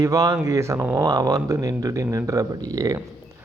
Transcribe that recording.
சிவாங்கீசனமும் அமர்ந்து நின்றிடி நின்றபடியே.